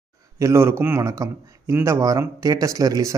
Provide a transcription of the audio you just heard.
எல்லோருக்கும் வணக்கம். இந்த வாரம் தியேட்டர்ஸில் ரிலீஸ்.